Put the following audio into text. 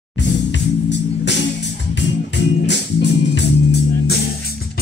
(no speech)